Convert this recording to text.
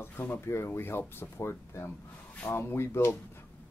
Come up here and we help support them. We build.